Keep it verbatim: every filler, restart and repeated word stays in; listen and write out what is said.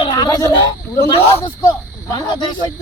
বন্ধু। বাংলাদেশ কো বাংলাদেশ।